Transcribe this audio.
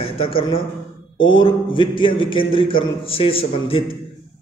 सहायता करना और वित्तीय विकेंद्रीकरण से संबंधित।